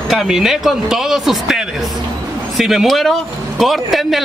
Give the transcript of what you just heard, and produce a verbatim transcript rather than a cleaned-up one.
Caminé con todos ustedes. Si me muero, córtenme.